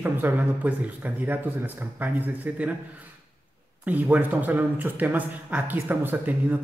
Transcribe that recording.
Estamos hablando pues de los candidatos, de las campañas, etcétera. Y bueno, estamos hablando de muchos temas. Aquí estamos atendiendo.